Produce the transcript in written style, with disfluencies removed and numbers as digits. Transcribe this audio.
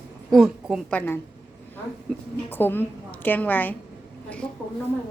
อุ้ยขมปานนั้น ขมแกงไว้ มันบ่ขมเนาะไม่